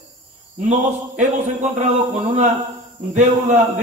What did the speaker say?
Nos hemos encontrado con una deuda de